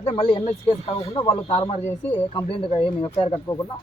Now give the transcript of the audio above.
మళ్ళీ MLC case కాకుండా వాళ్ళు తారుమారు చేసి కంప్లైంట్ ఏమి ఎఫ్ఐఆర్ కట్టుకోకుండా.